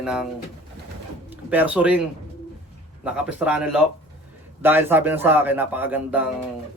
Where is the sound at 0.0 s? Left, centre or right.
Centre.